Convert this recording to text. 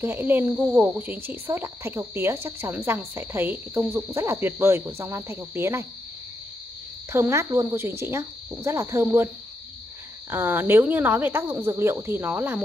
Hãy lên Google cô chú anh chị search thạch hộc tía, chắc chắn rằng sẽ thấy cái công dụng rất là tuyệt vời của dòng lan thạch hộc tía này. Thơm ngát luôn cô chú anh chị nhá, cũng rất là thơm luôn. Nếu như nói về tác dụng dược liệu thì nó là một.